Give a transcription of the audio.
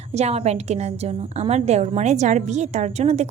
জামা প্যান্ট কেনার জন্য। আমার দেওর মানে যার বিয়ে তার জন্য দেখুন।